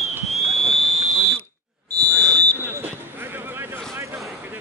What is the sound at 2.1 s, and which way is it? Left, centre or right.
Fire alarm, centre.